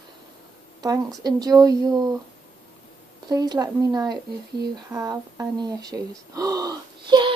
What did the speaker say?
Thanks, enjoy your... Please let me know if you have any issues. Yeah!